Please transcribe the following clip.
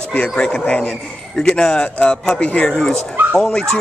Be a great companion. You're getting a puppy here who's only 2